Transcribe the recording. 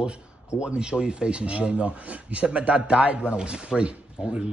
I won't even show your face and shame you. You said my dad died when I was 3.